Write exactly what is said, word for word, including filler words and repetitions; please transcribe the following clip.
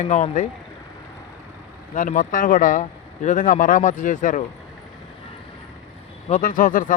ఉంది. దాన్ని మొత్తాన్ని కూడా ఈ విధంగా మరామతు చేశారు. నూతన సంవత్సర.